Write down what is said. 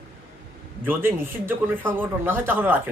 যদি নিষিদ্ধ কোনো সংগঠন না হয় তাহলে রাখেন।